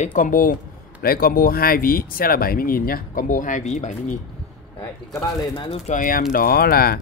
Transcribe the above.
Lấy combo hai ví sẽ là 70.000 nhá, combo hai ví 70.000. Đấy, thì các bác lên mã giúp cho em đó là.